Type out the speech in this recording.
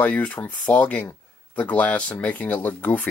I used from fogging the glass and making it look goofy.